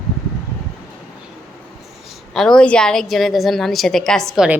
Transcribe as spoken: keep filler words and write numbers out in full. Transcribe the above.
আর ওই যে আরেকজন হইতেছে নানির সাথে কাজ করে।